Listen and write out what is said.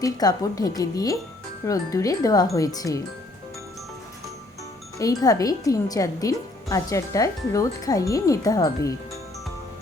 কাপড় ঢেকে দিয়ে রোদ্দুরে দেওয়া হয়েছে। এইভাবে 3-4 দিন আচারটায় রোদ খাইয়ে নিতে হবে।